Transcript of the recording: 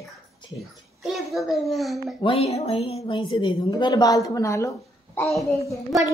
ठीक है। क्लिप तो करना है। वही है, वही है, वहीं से दे दूंगी, पहले बाल तो बना लो। पहले।